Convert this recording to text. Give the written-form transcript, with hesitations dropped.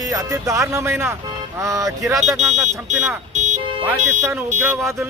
అతి దారుణమైన కిరాతకంగా చంపిన పాకిస్తాన్ ఉగ్రవాదులు.